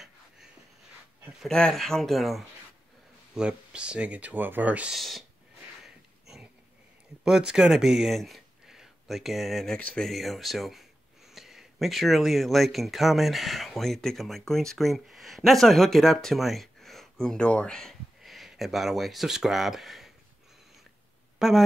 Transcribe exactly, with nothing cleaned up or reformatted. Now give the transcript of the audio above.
And for that, I'm gonna lip sync into a verse. But it's gonna be in like in the next video, so make sure you leave a like and comment what you think of my green screen. And that's how I hook it up to my room door. And by the way, subscribe. Bye bye.